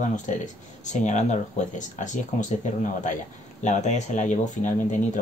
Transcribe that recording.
Ustedes, señalando a los jueces. Así es como se cierra una batalla. La batalla se la llevó finalmente Nitro.